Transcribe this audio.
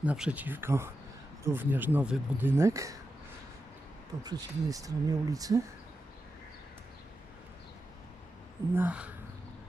Naprzeciwko również nowy budynek po przeciwnej stronie ulicy. Na